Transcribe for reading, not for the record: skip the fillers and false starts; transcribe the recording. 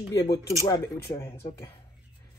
Be able to grab it with your hands. Okay.